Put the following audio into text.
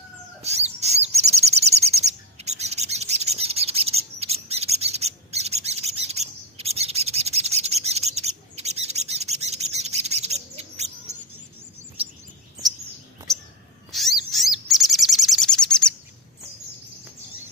(no speech)